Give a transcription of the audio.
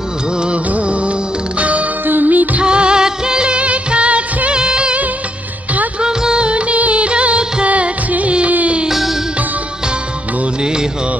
তুমি থাকলে কাছে, থাকো মনের কাছে, মনে হয়।